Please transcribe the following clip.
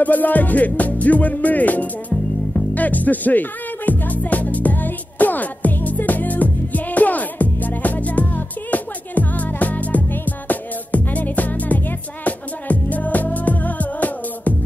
Never like it, you and me. Ecstasy. I wake up 7:30. One. Got things to do. Yeah. One. Gotta have a job, keep working hard. I gotta pay my bills. And anytime that I get slack, I'm gonna know.